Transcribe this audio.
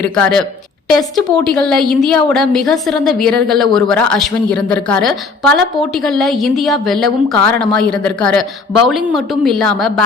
இருக்காரு. டெஸ்ட் போட்டிகள்ல இந்தியாவோட மிக சிறந்த வீரர்கள்ல ஒருவரா அஸ்வின் இருந்திருக்காரு. பல போட்டிகள்ல இந்தியா வெல்லவும் காரணமா இருந்திருக்காரு. பவுலிங் மட்டும் இல்லாம